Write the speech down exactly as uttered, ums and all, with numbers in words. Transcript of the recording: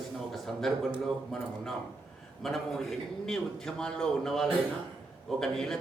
ఒక సందర్భంలో మనం ఉన్నాం. మనము ఎన్ని ఉద్యమాల్లో ఉన్నవాళ్ళైనా ఒక నేల.